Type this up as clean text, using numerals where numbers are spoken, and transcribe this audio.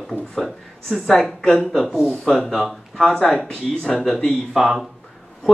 部分，是在根的部分呢，它在皮层的地方。会。